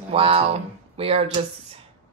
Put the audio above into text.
Wow. We are just...